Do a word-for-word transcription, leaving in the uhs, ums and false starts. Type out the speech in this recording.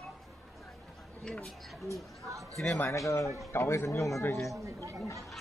今天买那个搞卫生用的这些。